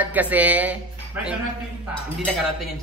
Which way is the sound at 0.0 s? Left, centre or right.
Centre.